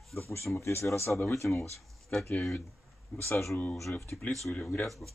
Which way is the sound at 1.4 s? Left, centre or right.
Centre.